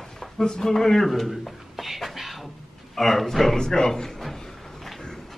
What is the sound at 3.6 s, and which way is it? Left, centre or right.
Speech, left.